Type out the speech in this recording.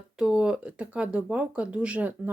То така добавка дуже.